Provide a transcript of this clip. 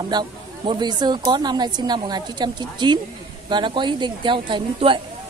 Động. Một vị sư có năm nay sinh năm 1999 và đã có ý định theo thầy Minh Tuệ.